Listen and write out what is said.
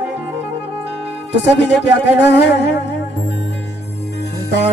तो सभी ने क्या कहना है?